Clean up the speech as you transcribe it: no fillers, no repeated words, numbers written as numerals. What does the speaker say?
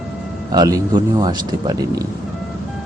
আলিঙ্গনেও আসতে পারিনি।